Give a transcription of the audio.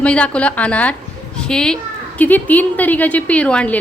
मी दाखवलं अनार. हे किती तीन तरीकाचे पेरू आणलेले.